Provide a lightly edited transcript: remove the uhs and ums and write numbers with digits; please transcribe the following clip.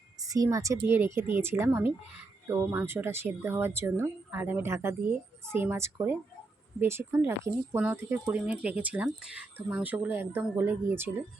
সিম আছে দিয়ে রেখে দিয়েছিলাম আমি, তো মাংসটা সেদ্ধ হওয়ার জন্য। আর আমি ঢাকা দিয়ে সিম আঁচ করে বেশিক্ষণ রাখিনি, 15 থেকে 20 মিনিট রেখেছিলাম। তো মাংসগুলো একদম গলে গিয়েছিলো।